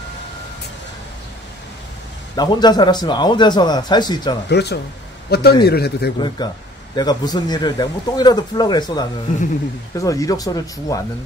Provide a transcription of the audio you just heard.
나 혼자 살았으면 아무 데서나 살 수 있잖아. 그렇죠. 어떤 일을 해도 되고. 그러니까 내가 무슨 일을, 내가 뭐 똥이라도 풀라 그랬어 나는. 그래서 이력서를 주고 왔는데.